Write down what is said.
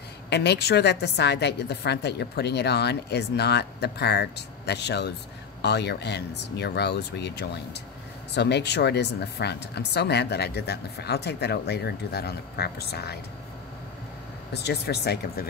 And make sure that the side that the front that you're putting it on is not the part that shows all your ends and your rows where you joined. So make sure it is in the front. I'm so mad that I did that in the front. I'll take that out later and do that on the proper side. It was just for sake of the